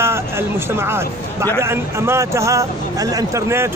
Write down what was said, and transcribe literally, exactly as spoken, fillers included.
المجتمعات بعد أن أماتها الإنترنت.